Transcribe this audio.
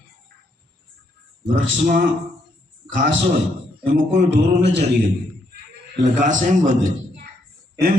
વૃક્ષમાં ઘાસ હોય એમાં કોઈ ઢોરો ન ચરી શકે, એટલે ઘાસ એમ વધે. એમ.